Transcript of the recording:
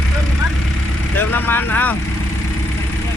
เติมน้ำมันเอา